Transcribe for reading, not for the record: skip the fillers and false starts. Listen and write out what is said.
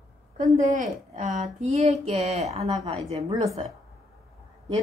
근데 뒤에 게 하나가 이제 물렀어요.